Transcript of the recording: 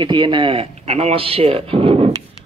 තියෙන අනවශ්‍ය.